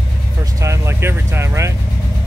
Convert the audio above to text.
First time like every time, right?